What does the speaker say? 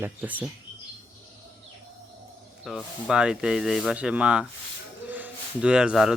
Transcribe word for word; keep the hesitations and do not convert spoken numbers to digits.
লাগতেছে। তো বাড়িতে এই যে এই পাশে মা দুই আর ঝাড়ু।